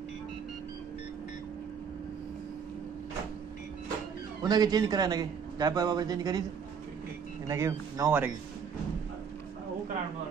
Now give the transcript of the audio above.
ان کي چينج ڪرائي، هن کي ڊائپر وائپر چينج ڪريس، هن کي نئون واري کي. اهو ڪرائڻو.